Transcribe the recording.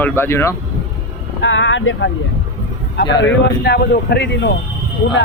બાજુનો. આ દેખાડીએ આપણા વ્યુઅર્સને આ બધું ખરીદીનો ઉના.